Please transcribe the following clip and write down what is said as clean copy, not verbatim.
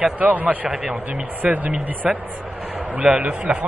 Moi je suis arrivé en 2016-2017, où la